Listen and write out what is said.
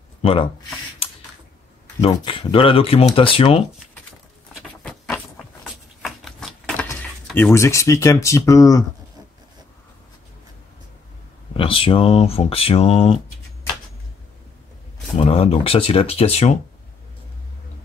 Voilà. Donc, de la documentation. Il vous explique un petit peu version, fonction. Voilà, donc ça c'est l'application.